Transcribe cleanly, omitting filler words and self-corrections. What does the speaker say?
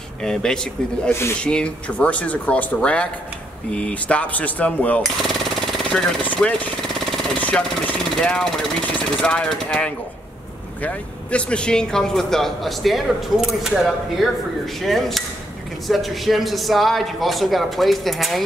And basically, as the machine traverses across the rack, the stop system will trigger the switch and shut the machine down when it reaches the desired angle. Okay. This machine comes with a standard tooling setup here for your shims. You can set your shims aside. You've also got a place to hang